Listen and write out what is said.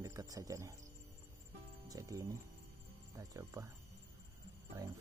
Dekat saja nih. Jadi ini kita coba ring.